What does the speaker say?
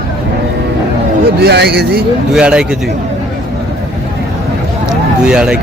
2-2.5 KG. 2-2.5 KG, 2-2.5।